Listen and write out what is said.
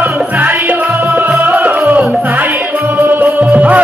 Sai Om Sai Om.